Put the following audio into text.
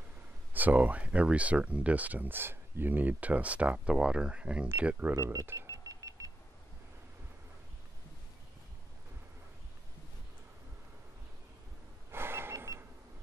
So every certain distance you need to stop the water and get rid of it.